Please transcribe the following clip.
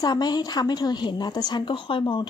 จะไม่ให้ทำให้เธอเห็นนะ แต่ฉันก็คอยมอง